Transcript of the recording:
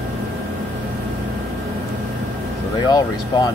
So they all respond.